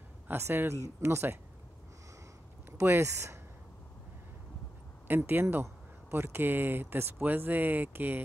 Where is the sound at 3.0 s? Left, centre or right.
Right.